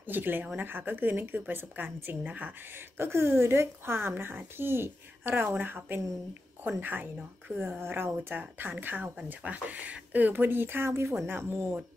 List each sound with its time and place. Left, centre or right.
0.0 s speech: right
3.0 s speech: right